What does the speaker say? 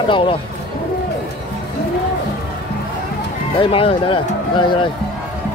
Đầu rồi. Đây Mai ơi, đây này, đây đây.